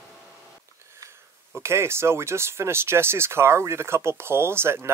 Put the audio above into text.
Okay, so we just finished Jesse's car. We did a couple pulls at